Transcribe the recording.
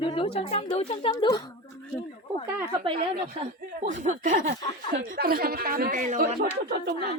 ดูดูช่างตั้มดูช่างตั้มดู ผู้กล้าเข้าไปแล้วนะคะผู้กล้า ช่างตั้มใจร้อน โทษโทษโทษตรงนั้น